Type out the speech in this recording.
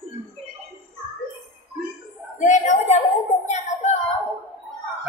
Nhưng em đâu có cho uống chung nha, đâu có.